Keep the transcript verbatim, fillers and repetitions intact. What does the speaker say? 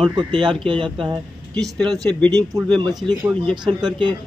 को तैयार किया जाता है, किस तरह से ब्रीडिंग पूल में मछली को इंजेक्शन करके।